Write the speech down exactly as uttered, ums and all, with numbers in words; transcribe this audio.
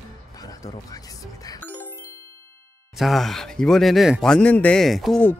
바라도록 하겠습니다. 자, 이번에는 왔는데 또.